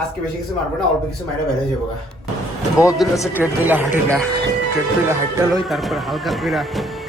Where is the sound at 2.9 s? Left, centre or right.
Centre.